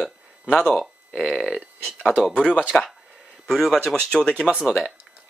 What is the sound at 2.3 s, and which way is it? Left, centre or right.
Speech, left.